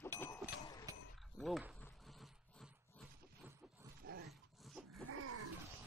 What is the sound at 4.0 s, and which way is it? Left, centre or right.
Dog, right.